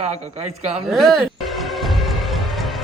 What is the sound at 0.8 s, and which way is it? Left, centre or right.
Music, centre.